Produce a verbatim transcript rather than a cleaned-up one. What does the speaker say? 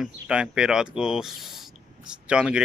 Time पे रात को चांद।